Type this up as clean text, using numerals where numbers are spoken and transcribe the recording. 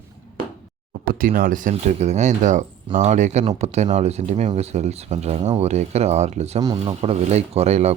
34 send இருக்குதுங்க. இந்த 4 acre 34 சென்ட்டுமே இவங்க சேல்ஸ் பண்ணுறாங்க. ஒரு ஏக்கர் 6 லட்சம். இன்னும் கூட விலை குறையலாம்.